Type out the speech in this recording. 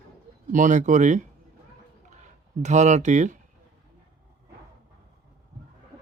মনে করি ধারাটির।